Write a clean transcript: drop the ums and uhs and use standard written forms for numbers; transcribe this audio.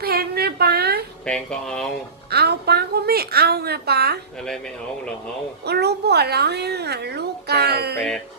แพงไงป๊า แพงก็เอา เอาป๊าก็ไม่เอาไงป๊า อะไรไม่เอาเราเอา โอ้ลูกบอกแล้วให้หาลูกกัน 98